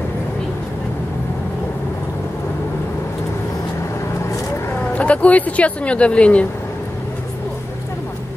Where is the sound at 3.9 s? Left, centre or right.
Left.